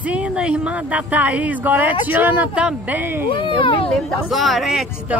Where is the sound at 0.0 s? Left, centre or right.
Centre.